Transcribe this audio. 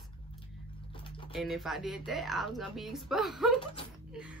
And if I did that, I was gonna be exposed.